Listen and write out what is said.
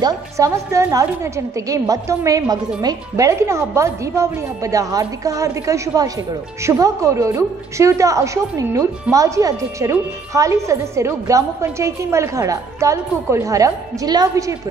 ಸಮಸ್ತ ನಾಡಿನ ಜನತೆಗೆ ಮತ್ತೊಮ್ಮೆ ಮಗದೊಮ್ಮೆ ಬೆಳಗಿನ ಹಬ್ಬ ದೀಪಾವಳಿ ಹಬ್ಬದ ಹಾರ್ದಿಕ ಹಾರ್ದಿಕ ಶುಭಾಶಯಗಳು. ಶುಭ ಕೋರೋರು ಶ್ರೀಯುತ ಅಶೋಕ್ ನಿಂಗ್ನೂರ್, ಮಾಜಿ ಅಧ್ಯಕ್ಷರು, ಹಾಲಿ ಸದಸ್ಯರು, ಗ್ರಾಮ ಪಂಚಾಯಿತಿ ಮಲಘಾಣ, ತಾಲೂಕು ಕೊಲ್ಹಾರ, ಜಿಲ್ಲಾ ವಿಜಯಪುರ.